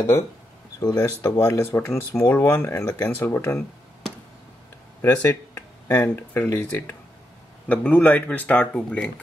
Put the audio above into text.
So that's the wireless button, small one, and the cancel button. Press it and release it. The blue light will start to blink.